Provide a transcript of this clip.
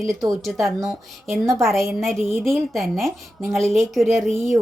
തോറ്റു തന്നു എന്ന് പറയുന്ന രീതിയിൽ തന്നെ നിങ്ങളിലേക്കൊരു.